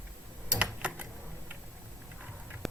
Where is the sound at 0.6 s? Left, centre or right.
Centre.